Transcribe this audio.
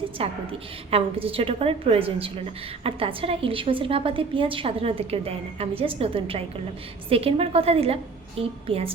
চাকু দিয়ে, এমন কিছু ছোটো করার প্রয়োজন ছিল না। আর তাছাড়া ইলিশ মাছের ভাপাতে পেঁয়াজ সাধারণত কেউ দেয় না, আমি জাস্ট নতুন ট্রাই করলাম। সেকেন্ডবার কথা দিলাম এই পেঁয়াজ।